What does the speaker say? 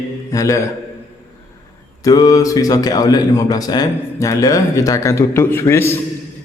Nyala. Tu switch soket outlet 15 amp. Nyala, kita akan tutup switch.